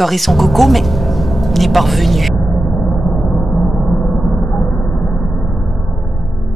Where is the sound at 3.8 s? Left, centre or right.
Centre.